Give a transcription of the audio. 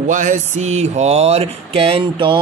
हुआ है सीहोर, कैंटोन।